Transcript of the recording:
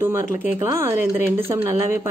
2 மார்க்கில் கேட்கலாம். அதில் இந்த ரெண்டு சம் நல்லாவே.